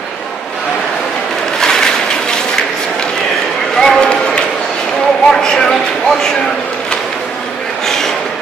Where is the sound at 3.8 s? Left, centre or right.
Centre.